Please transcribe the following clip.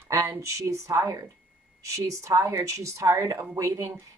And she's tired. She's tired. She's tired of waiting.